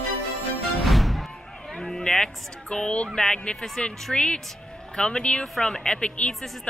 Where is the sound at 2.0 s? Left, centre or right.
Centre.